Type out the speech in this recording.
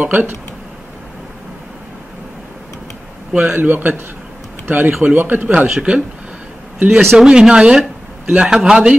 والوقت، التاريخ والوقت بهذا الشكل. اللي اسويه هنا، لاحظ هذه.